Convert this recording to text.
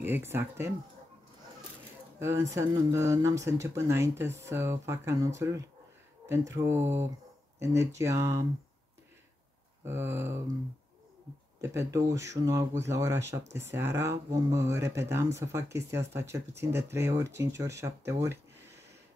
Exacte. Însă nu n-am să încep înainte să fac anunțul pentru energia de pe 21 august la ora 7 seara. Vom repeta, am să fac chestia asta cel puțin de 3 ori, 5 ori, 7 ori.